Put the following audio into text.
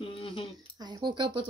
I woke up with